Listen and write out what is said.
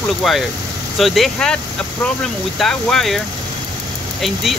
Wire. So they had a problem with that wire, and